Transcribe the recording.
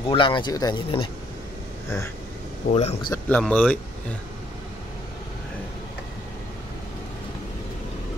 Vô lăng anh chị có thể nhìn thấy này, vô lăng rất là mới.